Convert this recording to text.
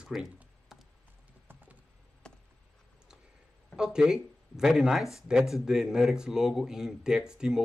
Screen. Okay, very nice. That's the NuttX logo in TXT